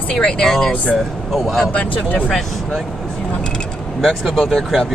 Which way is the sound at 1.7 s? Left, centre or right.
Left.